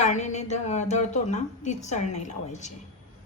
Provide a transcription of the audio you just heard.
चाळणीने दळतो ना तीच चाळणी लावायची.